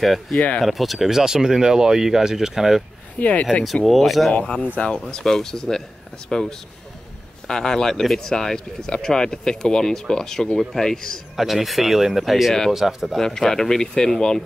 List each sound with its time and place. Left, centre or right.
0.0 s speech: centre
3.2 s speech: left
3.8 s speech: centre
4.3 s speech: left
4.9 s speech: centre
11.3 s speech: centre
13.2 s speech: centre